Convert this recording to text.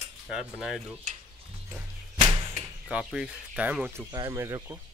यार बनाए दो। काफ़ी टाइम हो चुका है मेरे को।